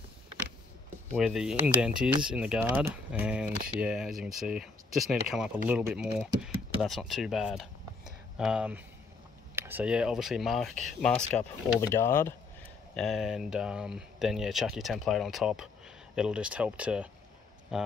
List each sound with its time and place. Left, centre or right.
1.1 s speech: centre
12.9 s speech: centre